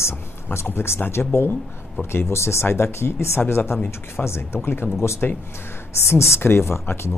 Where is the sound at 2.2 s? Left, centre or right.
Left.